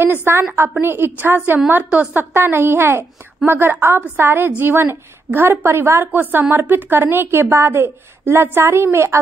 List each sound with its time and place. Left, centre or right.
0.0 s a woman's voice: right